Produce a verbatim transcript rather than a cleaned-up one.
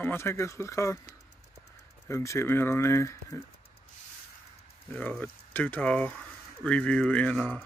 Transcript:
I think that's what it's called. You can check me out on there. Uh, Too Tall review and uh.